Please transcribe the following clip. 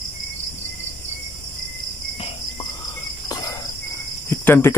Hiktan ti.